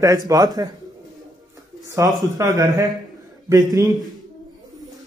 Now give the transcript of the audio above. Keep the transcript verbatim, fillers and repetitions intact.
Attach bath है, साफ सुथरा घर है, बेहतरीन।